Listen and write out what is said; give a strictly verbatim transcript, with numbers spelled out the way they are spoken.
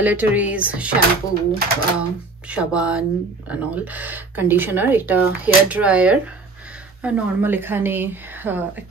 Toiletries, shampoo, সাবান and all, conditioner, এটা hair dryer, আর normal এখানে।